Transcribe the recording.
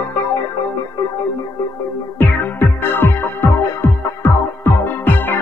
(no speech)